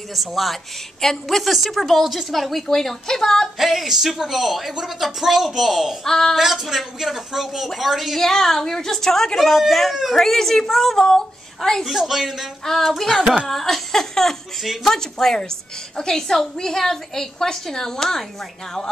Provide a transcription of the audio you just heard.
This a lot. And with the Super Bowl just about a week away now. Hey, Bob. Hey, Super Bowl. Hey, what about the Pro Bowl? That's what we gonna have a Pro Bowl party? Yeah, we were just talking about that crazy Pro Bowl. All right, so, Who's playing in that? We have a bunch of players. Okay, so we have a question online right now.